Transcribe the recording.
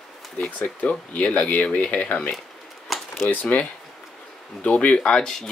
देख सकते हो ये लगे हुए हैं हमें। तो इसमें दो भी आज।